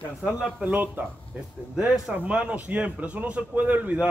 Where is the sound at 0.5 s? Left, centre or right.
Right.